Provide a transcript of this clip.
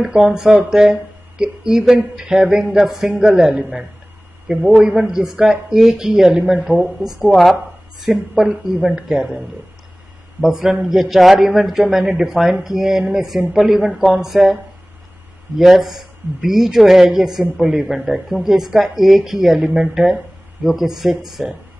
कौन सा होता है कि event having a single element, कि वो इवेंट जिसका एक ही एलिमेंट हो उसको आप सिंपल इवेंट कह देंगे। मसलन ये चार इवेंट जो मैंने डिफाइन किए हैं, इनमें सिंपल इवेंट कौन सा है? यस, बी जो है ये सिंपल इवेंट है क्योंकि इसका एक ही एलिमेंट है जो कि 6 है।